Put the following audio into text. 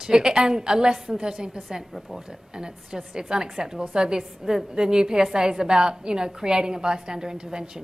And less than 13% report it, and it's unacceptable. So the new PSA is about, you know, creating a bystander intervention.